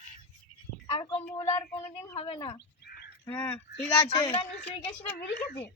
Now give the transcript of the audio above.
আর কম ভুল আর কোনোদিন হবে না। হ্যাঁ, ঠিক আছে। আমরা নিশ্চয়ই গেছিলাম বিড়ি খেতে।